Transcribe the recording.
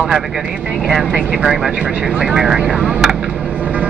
Have a good evening, and thank you very much for choosing American.